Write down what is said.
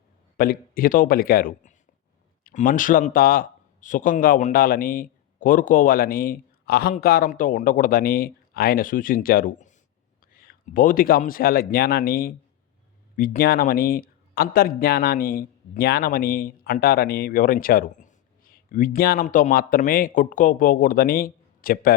హితవు పలికారు. మనుషులంతా సుఖంగా ఉండాలని కోరుకోవాలని, అహంకారంతో ఉండకూడదని ఆయన సూచించారు. భౌతిక అంశాల జ్ఞానాన్ని విజ్ఞానమని, అంతర్జ్ఞానాన్ని జ్ఞానమని అంటారని వివరించారు. విజ్ఞానంతో మాత్రమే కొట్టుకోపోకూడదని చెప్పారు.